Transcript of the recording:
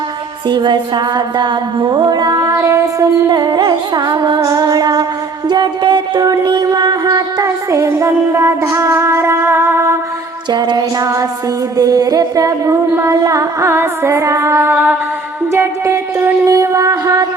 शिव साधा भोळा रे सुंदर सावळा, जटेतून वाहतसे गंगाधारा. चरणासी दे रे प्रभू मला आसरा, जटेतून वाहत.